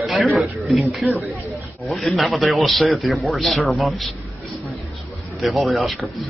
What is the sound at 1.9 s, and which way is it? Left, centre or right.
Speech, centre.